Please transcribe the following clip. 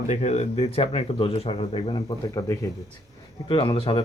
দেখে দিচ্ছি, আপনি একটু ধৈর্য সহকারে দেখবেন, আমি প্রত্যেকটা দেখিয়ে দিচ্ছি, একটু আমাদের সাথে।